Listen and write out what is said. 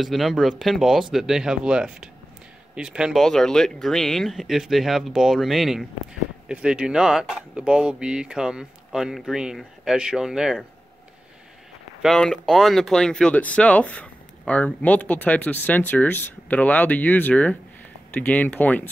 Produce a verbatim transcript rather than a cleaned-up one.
The number of pinballs that they have left. These pinballs are lit green if they have the ball remaining. If they do not, the ball will become ungreen, as shown there. Found on the playing field itself are multiple types of sensors that allow the user to gain points.